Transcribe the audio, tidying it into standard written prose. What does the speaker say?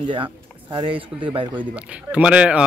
যে স্যারে স্কুল থেকে বাইর করে দিবা। তোমারে।